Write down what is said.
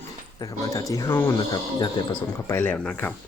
นะครับหลังจากที่เฮานะครับยัดแต่ผสมเข้าไปแล้วนะครับ